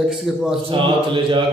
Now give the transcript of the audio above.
किसी के पास साथ ले जा।